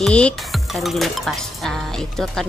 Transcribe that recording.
Baru dilepas. Nah, itu akan.